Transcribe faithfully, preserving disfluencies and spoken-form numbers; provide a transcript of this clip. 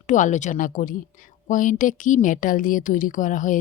একটু আলোচনা করি। কয়েনটা কি মেটাল দিয়ে তৈরি করা হয়েছে।